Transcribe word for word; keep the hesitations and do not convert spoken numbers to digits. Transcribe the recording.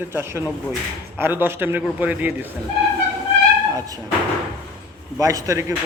চারশো নব্বই, আরও দশটা এমনি করে উপরে দিয়ে দিচ্ছেন। আচ্ছা, বাইশ তারিখে।